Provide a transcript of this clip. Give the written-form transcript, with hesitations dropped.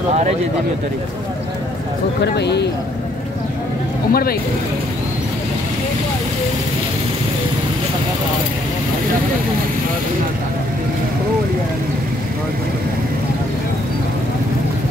आ रहे जेदी भी उधर ही। खोखर भाई, उमर भाई।